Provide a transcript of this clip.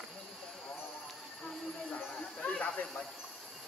30 8។